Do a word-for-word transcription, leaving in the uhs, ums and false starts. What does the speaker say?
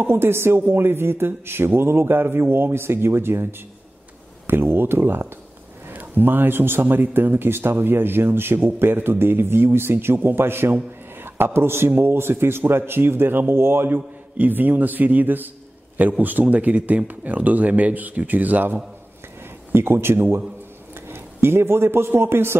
Aconteceu com o levita, chegou no lugar, viu o homem e seguiu adiante. Pelo outro lado, mais um samaritano que estava viajando chegou perto dele, viu e sentiu compaixão, aproximou-se, fez curativo, derramou óleo e vinho nas feridas. Era o costume daquele tempo, eram dois remédios que utilizavam. E continua. E levou depois para uma pensão.